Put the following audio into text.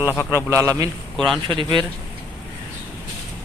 আল্লাহ পাক রব্বুল আলামিন কোরআন শরীফের।